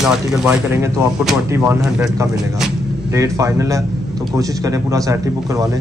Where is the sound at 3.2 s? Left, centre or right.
Centre.